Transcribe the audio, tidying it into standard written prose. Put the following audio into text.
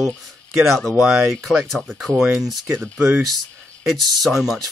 Get out the way, collect up the coins, get the boost. It's so much